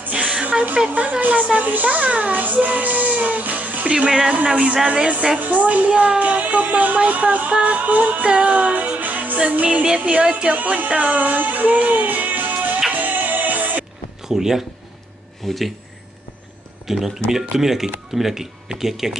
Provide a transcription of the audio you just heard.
Ha empezado la Navidad. ¡Yeah! Primeras Navidades de Julia con mamá y papá juntos. 2018 juntos. ¡Yeah! Julia, oye, tú no, tú mira aquí, tú mira aquí, aquí, aquí, aquí.